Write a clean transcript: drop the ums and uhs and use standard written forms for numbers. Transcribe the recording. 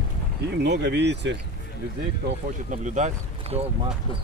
И много, видите, людей, кто хочет наблюдать все в маску.